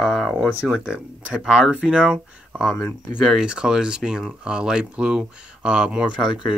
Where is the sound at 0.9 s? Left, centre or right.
Centre.